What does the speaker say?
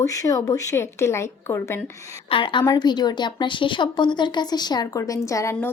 অবশ্যই অবশ্যই একটি লাইক করবেন। আর আমার ভিডিওটি আপনার সেসব বন্ধুদের কাছে শেয়ার করবেন যারা।